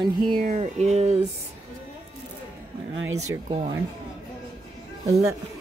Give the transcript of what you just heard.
And here is, my eyes are going.